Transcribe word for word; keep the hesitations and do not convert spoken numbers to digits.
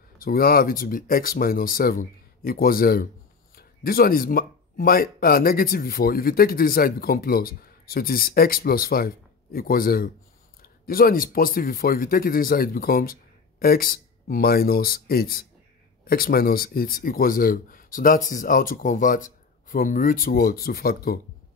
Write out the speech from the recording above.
So we now have it to be x minus seven equals zero. This one is my, my uh, negative before. If you take it inside, it becomes plus. So it is x plus five equals zero. This one is positive before. If you take it inside, it becomes x minus eight. X minus eight equals zero. So that is how to convert from root to what? To factor.